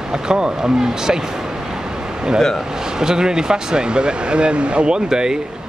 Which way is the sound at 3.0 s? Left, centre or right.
Centre.